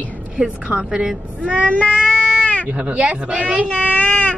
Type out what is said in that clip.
His confidence. Mama. You have a, Yes, baby.